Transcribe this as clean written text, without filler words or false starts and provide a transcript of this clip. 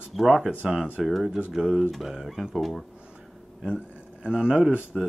Rocket science here. It just goes back and forth. And I noticed that